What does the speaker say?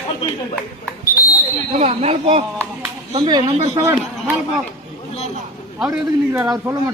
மேல போ தம்பி, நம்பர் 7 மேல போ. அவர் எதுக்கு நிற்கிறார்? அவர் சொல்ல மாட்டார்.